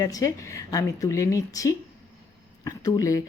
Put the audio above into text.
গেছে, আমি তুলে নিচ্ছি। তুলে।